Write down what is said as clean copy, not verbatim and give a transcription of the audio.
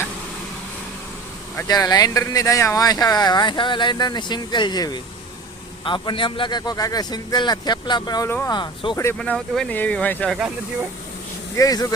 અત્યારે લાઇન્ડરની જ અહીંયા વાંસ આવે, વાંસ આવે લાઇન્ડરની સિંગતેલ જેવી. આપણને એમ લાગે કોઈક આગળ સિંગતેલના થેપલા ઓલું સોખડી બનાવતી હોય ને એવી વાંસ આવે. કાં નથી હોય? કેવી શું?